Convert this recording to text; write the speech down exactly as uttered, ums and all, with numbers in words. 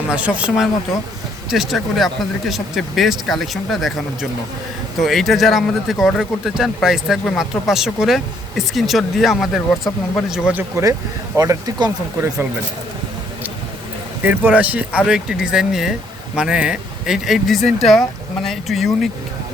আমরা সবসময়ের মতো চেষ্টা করি আপনাদেরকে সবচেয়ে বেস্ট কালেকশনটা দেখানোর জন্য। তো এইটা যারা আমাদের থেকে অর্ডার করতে চান, প্রাইস থাকবে মাত্র পাঁচশো করে। স্ক্রিনশট দিয়ে আমাদের হোয়াটসঅ্যাপ নম্বরে যোগাযোগ করে অর্ডারটি কনফার্ম করে ফেলবেন। এরপর আসি আরও একটি ডিজাইন নিয়ে। মানে এই এই ডিজাইনটা মানে একটু ইউনিক।